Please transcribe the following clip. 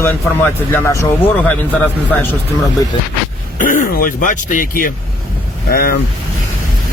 Інформація для нашого ворога. Він зараз не знає, що з цим робити. Ось бачите, які.